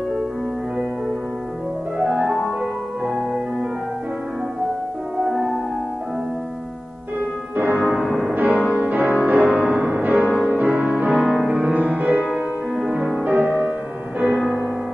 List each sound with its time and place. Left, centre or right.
2.0 s music: centre
5.2 s music: centre
7.5 s music: right
8.0 s music: centre
8.4 s music: right
11.1 s music: centre
11.7 s music: right
12.3 s music: centre
13.2 s music: right